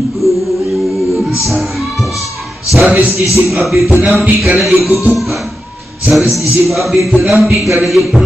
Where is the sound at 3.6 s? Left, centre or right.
Centre.